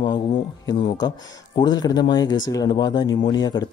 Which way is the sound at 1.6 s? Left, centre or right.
Centre.